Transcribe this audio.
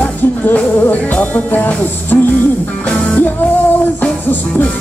Watching girls up and down the street, you're always in suspicion.